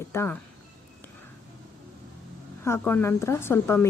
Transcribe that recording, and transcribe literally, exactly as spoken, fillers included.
ಆಯಿತಾ? ಹಾಕೊಂಡ ನಂತರ ಸ್ವಲ್ಪ.